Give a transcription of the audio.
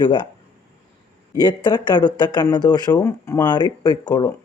എത്ര കടുത്ത കണ്ണുദോഷവും മാറിപ്പൊയ്ക്കോളും.